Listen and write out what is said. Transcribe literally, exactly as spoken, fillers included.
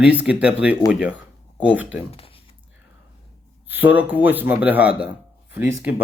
Фліски, теплий одяг, кофти. сорок восьма бригада. Фліски.